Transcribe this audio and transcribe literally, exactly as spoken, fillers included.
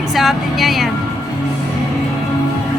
Sa ate niya yan.